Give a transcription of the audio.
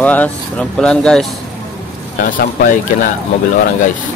Awas, pelan-pelan guys. Jangan sampai kena mobil orang guys.